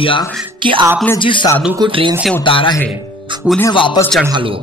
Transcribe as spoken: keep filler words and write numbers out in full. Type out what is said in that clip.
दिया कि आपने जिस साधु को ट्रेन से उतारा है उन्हें वापस चढ़ा लो।